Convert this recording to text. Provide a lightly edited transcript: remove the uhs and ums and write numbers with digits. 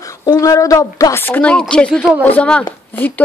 Onlara da baskına gideceğiz. O zaman Victor.